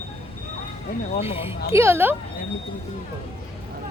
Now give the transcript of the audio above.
কি হলো? তুমি তুমি করো।